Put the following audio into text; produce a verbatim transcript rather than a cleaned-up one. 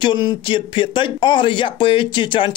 ជនជាតិភាគតិចអស់រយៈពេលជាច្រើន។